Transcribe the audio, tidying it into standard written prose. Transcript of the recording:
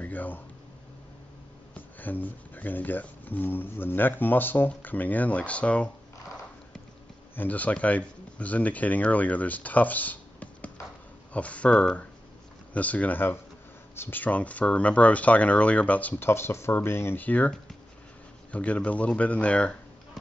We go. And you're going to get the neck muscle coming in like so. And just like I was indicating earlier, there's tufts of fur. This is going to have some strong fur. Remember I was talking earlier about some tufts of fur being in here? You'll get a little bit in there.